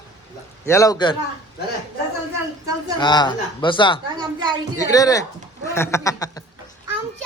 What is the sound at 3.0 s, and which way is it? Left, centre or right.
A man's voice, centre.